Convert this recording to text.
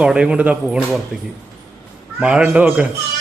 കൊടയും കൊണ്ട് ഇതാ പോകണ് പുറത്തേക്ക്. മഴ ഉണ്ടോ നോക്ക്.